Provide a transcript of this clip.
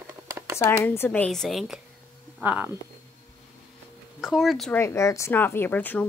Siren's amazing. Cord's right there. It's not the original